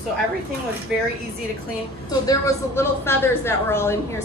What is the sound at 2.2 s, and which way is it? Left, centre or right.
Speech, centre.